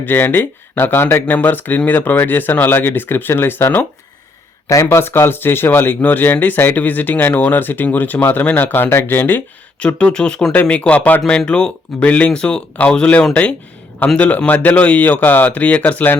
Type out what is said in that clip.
చేయండి. నా contact number screen మీద ప్రొవైడ్ చేస్తాను, అలాగే డిస్క్రిప్షన్లో ఇస్తాను. టైంపాస్ కాల్స్ చేసే వాళ్ళు ఇగ్నోర్ చేయండి. Site visiting and owner sitting గురించి మాత్రమే నాకు కాంటాక్ట్ చేయండి. చుట్టూ చూసుకుంటే మీకు అపార్ట్మెంట్లు, బిల్డింగ్స్, హౌజులే ఉంటాయి. అందులో మధ్యలో ఈ యొక్క 3 ఏకర్స్ ల్యాండ్.